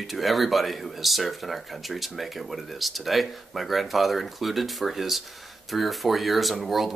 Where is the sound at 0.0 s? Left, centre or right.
Centre.